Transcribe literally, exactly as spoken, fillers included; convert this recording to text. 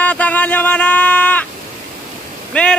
Tangannya mana?